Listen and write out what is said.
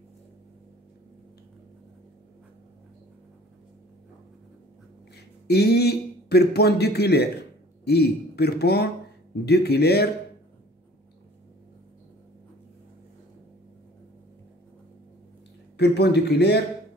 Est perpendiculaire. Est perpendiculaire. Perpendiculaire.